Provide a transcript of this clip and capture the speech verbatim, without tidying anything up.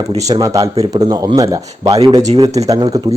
പുരുഷന്മാർ താല്പര്യപ്പെടുന്ന ഒന്നല്ല. ഭാര്യയുടെ ജീവിതത്തിൽ തങ്ങൾക്ക് തുല്യ.